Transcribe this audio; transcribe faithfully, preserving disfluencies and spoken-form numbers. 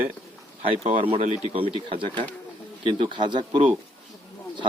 High power modality committee khajaka, kintu khajak puru.